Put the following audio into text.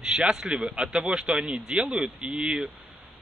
Счастливы от того, что они делают, и